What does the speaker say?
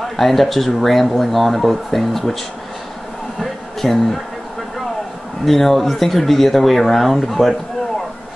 I end up just rambling on about things, which can, you know, you think it would be the other way around, but